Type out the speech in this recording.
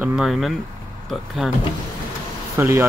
The moment, but can fully